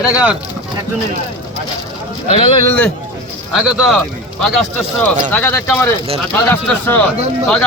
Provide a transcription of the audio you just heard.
এটা কার? আগে তো পাক 800 টাকা দেখ আমারে, পাক 800, পাক।